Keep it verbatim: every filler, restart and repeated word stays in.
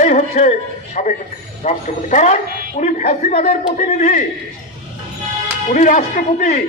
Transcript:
এই হচ্ছে সাবেক রাষ্ট্রপতি, কারণ উনি ফ্যাসিবাদের প্রতিনিধি, উনি রাষ্ট্রপতি।